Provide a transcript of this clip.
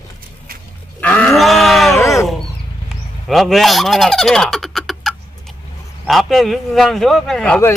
રગડા મારા ક્યાં આપણે વિજ્ઞાન છો. હવે.